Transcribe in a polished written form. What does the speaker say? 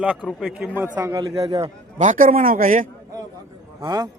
लाख रुपये किंमत सांगायला. ज्या ज्या भाकर म्हणाव का हे? हा.